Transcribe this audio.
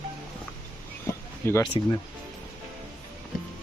You got signal.